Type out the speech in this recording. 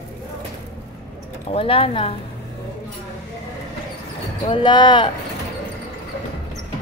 Wala na. Wala.